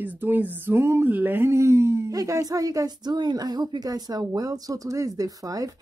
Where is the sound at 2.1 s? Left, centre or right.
Right.